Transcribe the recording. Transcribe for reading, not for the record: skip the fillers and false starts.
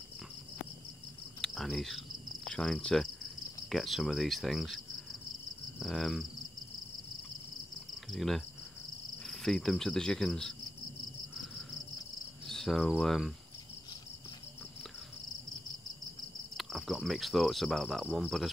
And he's trying to get some of these things. He's going to feed them to the chickens. So I've got mixed thoughts about that one, but I